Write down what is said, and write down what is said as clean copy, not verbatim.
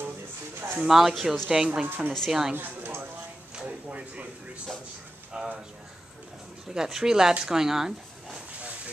Some molecules dangling from the ceiling. We got three labs going on.